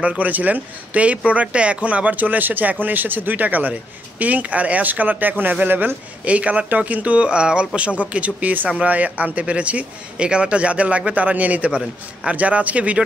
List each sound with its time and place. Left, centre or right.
0.0 s speech: right
6.2 s speech: right